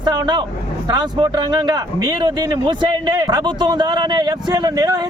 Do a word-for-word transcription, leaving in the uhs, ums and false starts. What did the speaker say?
ఉన్నాం. ట్రాన్స్పోర్ట్ రంగంగా మీరు దీన్ని మూసేయండి. ప్రభుత్వం ద్వారానే ఎఫ్సీలు నిర్వహించ.